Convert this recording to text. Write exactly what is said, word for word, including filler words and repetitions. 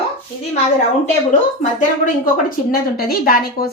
ఇది మాది round table, మధ్యలో కూడా ఇంకొకటి చిన్నది ఉంటుంది, దానికోసం.